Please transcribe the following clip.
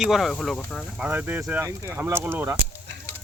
কি করা হলো ঘটনাটা? বাধা দিতে এসে হামলা করলো ওরা।